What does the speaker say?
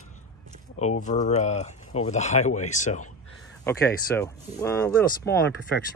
over the highway. So, okay, so well, a little small imperfection.